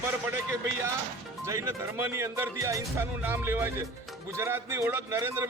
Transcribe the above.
ખબર પડે કે ભાઈ, આ જૈન ધર્મની અંદરથી આ અહિંસાનું નામ લેવાય છે. ગુજરાતની ઓળખ નરેન્દ્ર.